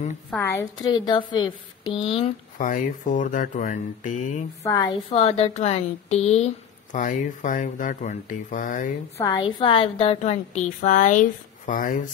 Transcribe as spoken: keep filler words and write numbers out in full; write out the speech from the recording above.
Five three the fifteen. Five four the twenty. Five four the twenty. Five five the twenty-five. Five five the twenty-five. Five.